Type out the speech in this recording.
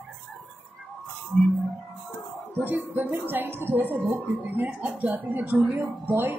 तो जी, women Giants को थोड़ा सा रोक देते हैं, अब जाते हैं जूनियर बॉय।